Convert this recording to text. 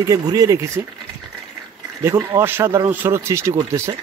দিকে ঘুরিয়ে রেখেছি, দেখুন অসাধারণ স্রোত সৃষ্টি করতেছে।